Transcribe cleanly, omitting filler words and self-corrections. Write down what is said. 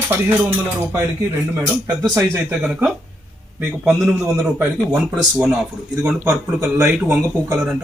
1700 రూపాయలకి రెండు మేడం. పెద్ద సైజ్ అయితే కనుక మీకు 1900 రూపాయలకి 1+1 ఆఫర్. ఇదిగోండి, purple colour, light వంగపూ colour.